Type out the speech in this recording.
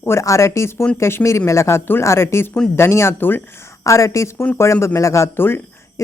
ஒரு அரை டீஸ்பூன் காஷ்மீரி மிளகாத்தூள், அரை டீஸ்பூன் தனியாத்தூள், அரை டீஸ்பூன் குழம்பு மிளகாத்தூள்.